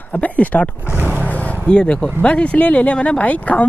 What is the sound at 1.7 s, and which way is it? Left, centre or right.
Speech, centre.